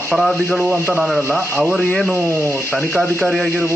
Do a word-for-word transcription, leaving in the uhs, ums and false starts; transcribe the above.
ಅಪರಾಧಿಗಳು ಅಂತ ನಾನು ಹೇಳಲ್ಲ. ಅವರು ಏನು ತನಿಖಾಧಿಕಾರಿ ಆಗಿರ್ಬೋದು.